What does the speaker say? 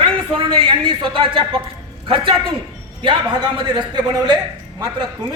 बजरंग सोनवणे यांनी स्वतःच्या खर्चातून त्या भागामध्ये रस्ते बनवले, मात्र तुम्ही.